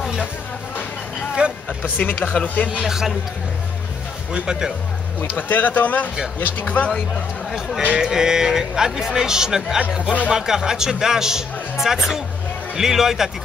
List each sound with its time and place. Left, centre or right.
1.4 s a sound: right
1.8 s speech: left
2.8 s speech: centre
4.3 s speech: centre
5.5 s speech: left
7.8 s speech: centre